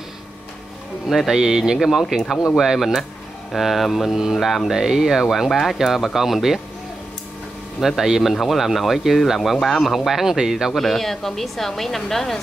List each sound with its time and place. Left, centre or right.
1.0 s speech: centre
7.8 s speech: centre
10.8 s speech: centre